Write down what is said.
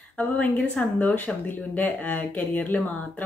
അപ്പോൾ ഭയങ്കര സന്തോഷം ദിലുവിന്റെ കരിയറിൽ മാത്രം.